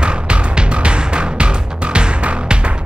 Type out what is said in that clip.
(no speech)